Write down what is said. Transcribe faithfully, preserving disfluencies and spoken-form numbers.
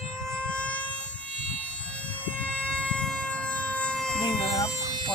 นิ่งนะครับ